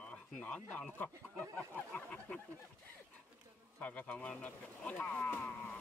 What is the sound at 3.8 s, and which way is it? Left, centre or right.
Speech, centre.